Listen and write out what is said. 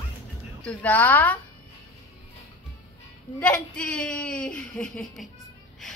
To the dentist.